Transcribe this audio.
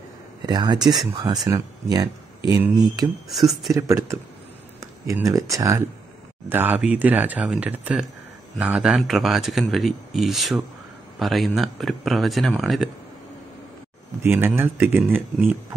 രാജ്യസിംഹാസനം ഞാൻ എന്നേക്കും സുസ്ഥിരപ്പെടുത്തും. എന്ന് വെച്ചാൽ ദാവീദ് രാജാവിന്റെ അടുത്ത് നാഥാൻ പ്രവാചകൻ വഴി ഈശോ പറയുന്ന ഒരു പ്രവചനമാണിത്. ദിനങ്ങൾ തികഞ്ഞ് നീ